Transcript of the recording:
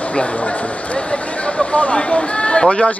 Bloody awful. Apologise.